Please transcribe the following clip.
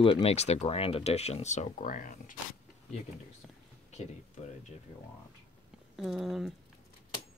What makes the grand edition so grand. You can do some kitty footage if you want.